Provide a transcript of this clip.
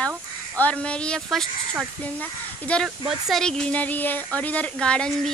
हूँ और मेरी ये first short film है। इधर बहुत सारी ग्रीनरी है और इधर गार्डन भी।